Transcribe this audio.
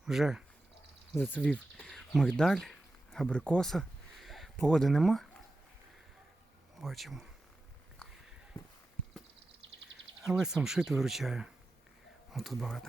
Вже зацвів мигдаль, абрикоса. Погоди нема. Бачимо. Але самшит виручає. Ось тут багато.